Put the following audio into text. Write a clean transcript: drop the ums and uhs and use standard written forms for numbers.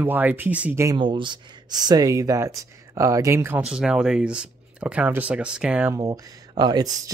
Why PC gamers say that game consoles nowadays are kind of just like a scam, or it's